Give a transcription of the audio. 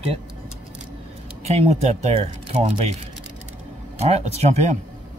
It came with that there corned beef. All right, let's jump in.